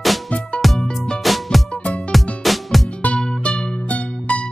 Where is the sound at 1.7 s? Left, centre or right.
Left.